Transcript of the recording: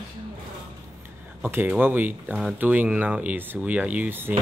Okay, what we are doing now is we are using